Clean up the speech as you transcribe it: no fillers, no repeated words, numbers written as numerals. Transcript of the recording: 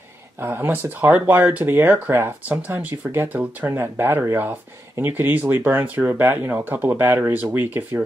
Unless it's hardwired to the aircraft, sometimes you forget to turn that battery off, and you could easily burn through a couple of batteries a week if you're